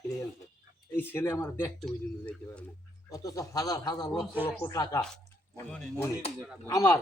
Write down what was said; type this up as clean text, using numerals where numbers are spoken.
ফিরে আনছে। এই ছেলে আমার দেখতে পর্যন্ত যাইতে পারে না, অথচ হাজার হাজার লক্ষ লক্ষ টাকা আমার।